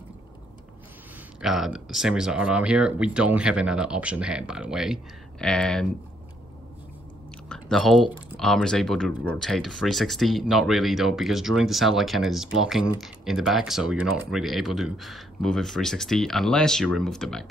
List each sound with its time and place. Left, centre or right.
1.4 s speech: centre
7.4 s chewing: centre
8.4 s speech: centre